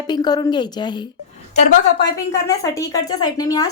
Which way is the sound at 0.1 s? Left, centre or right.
Centre.